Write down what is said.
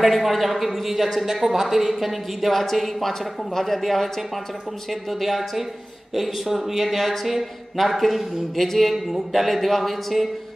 মহারাজ আমাকে বুঝিয়ে যাচ্ছেন, দেখো ভাতের এইখানে ঘি দেওয়া আছে, এই 5 রকম ভাজা দেওয়া হয়েছে, 5 রকম সেদ্ধ দেওয়া আছে, এই ইয়ে দেওয়া আছে, নারকেল ভেজে মুগ ডালে দেওয়া হয়েছে।